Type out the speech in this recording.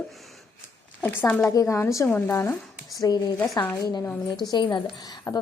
എക്സാമ്പിളാക്കി കാണിച്ചുകൊണ്ടാണ് Sreerekha സായിനെ nominate ചെയ്യുന്നത്. അപ്പോൾ